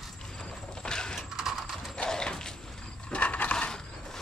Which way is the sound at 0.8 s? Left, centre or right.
Left.